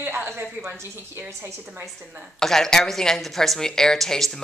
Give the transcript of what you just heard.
Out of everyone, do you think you irritated the most in there? Okay, out of everything, I think the person we irritated the